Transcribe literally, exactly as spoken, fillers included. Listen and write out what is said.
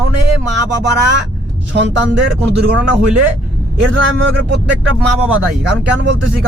মা বাবারা সন্তানদের কোনো দুর্ঘটনা হইলে এর জন্য আমি মনে করি প্রত্যেকটা মা বাবা দায়ী। কারণ কেন বলতেছি?